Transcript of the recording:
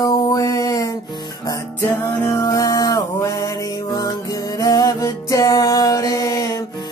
Win. I don't know how anyone could ever doubt him.